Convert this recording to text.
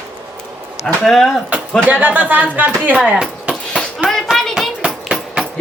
असं होतं. जगातच आजकाल ती आहे. मला पाणी दे.